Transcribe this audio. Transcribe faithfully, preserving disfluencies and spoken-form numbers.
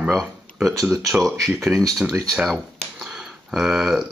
But to the touch you can instantly tell uh,